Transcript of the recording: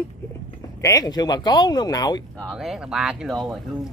Cái ép còn xương bà cố nữa ông nội. Rồi cái ép là 3 kg rồi xương.